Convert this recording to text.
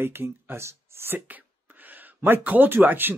Making us sick. My call to action